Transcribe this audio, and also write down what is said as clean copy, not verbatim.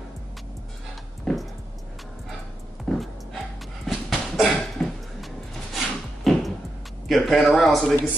Get a pan around so they can